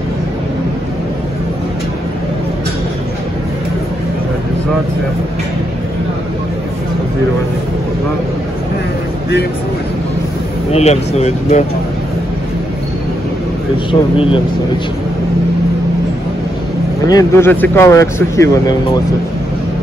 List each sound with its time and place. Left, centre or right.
10.7 s speech: left
14.1 s speech: left
17.1 s speech: centre